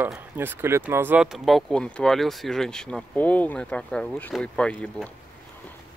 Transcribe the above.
Несколько лет назад балкон отвалился, и женщина полная такая вышла и погибла.